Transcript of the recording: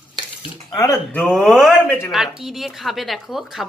আরে দৌড় মেয়ে ছেলেটা। আর কি দিয়ে খাবে দেখো, খাবার।